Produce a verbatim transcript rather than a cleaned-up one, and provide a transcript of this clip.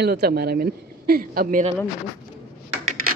लो हमारा मैंने, अब मेरा लो।